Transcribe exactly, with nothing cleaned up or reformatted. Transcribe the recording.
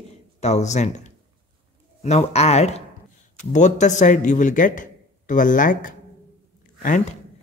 thousand. Now add both the side, you will get twelve lakh and.